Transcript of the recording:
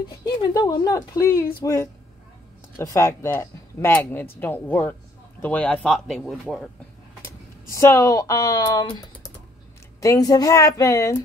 Even though I'm not pleased with the fact that magnets don't work the way I thought they would work. So, things have happened.